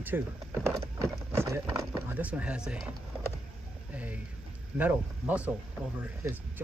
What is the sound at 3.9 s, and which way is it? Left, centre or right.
Speech, centre.